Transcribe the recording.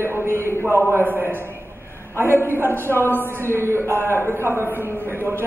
It will be well worth it. I hope you've had a chance to recover from your